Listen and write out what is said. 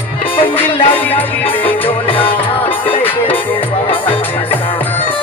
بنگلہ وی کیویں ڈھولا تیݙے توں وار ݙیساں۔